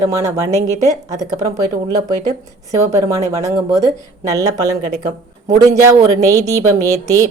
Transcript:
பெருமானை வணங்கிட்டு அதுக்கப்புறம் போயிட்டு உள்ளே போயிட்டு சிவபெருமானை வணங்கும் போது நல்ல பலன் கிடைக்கும். முடிஞ்சால் ஒரு நெய் தீபம் ஏற்றி.